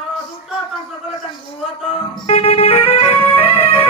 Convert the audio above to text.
ସୁତ ତାଙ୍କ କଲେ ତାଙ୍କୁ।